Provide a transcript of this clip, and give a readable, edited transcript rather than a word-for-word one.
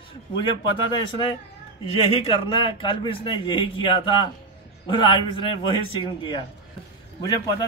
मुझे पता था इसने यही करना है, कल भी इसने यही किया था और आज भी इसने वही सीन किया। मुझे पता।